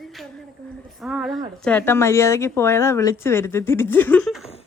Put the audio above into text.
ചേട്ടൻ മര്യാദക്ക് പോയതാ വിളിച്ചു വരുത്തി തിരിച്ചു.